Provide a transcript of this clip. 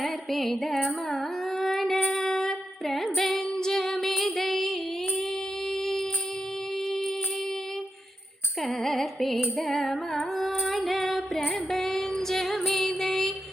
கற்பிதமான பிரபஞ்சமிதை, கற்பிதமான பிரபஞ்சமிதை.